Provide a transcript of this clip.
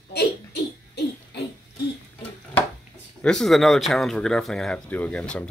Eat, eat, eat, eat, eat, eat. This is another challenge we're definitely going to have to do again sometime.